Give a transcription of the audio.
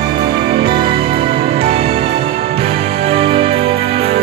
(no speech)